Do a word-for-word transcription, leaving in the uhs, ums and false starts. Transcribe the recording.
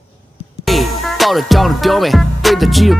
ပေါက်တဲ့ကြောင်းပြောမယ်ပြိတ္တကြီး။